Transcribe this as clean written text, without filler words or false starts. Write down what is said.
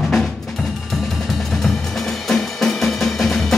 (no speech)